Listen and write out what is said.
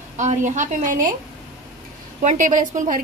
और यहाँ पे मैंने 1 टेबल स्पून भर।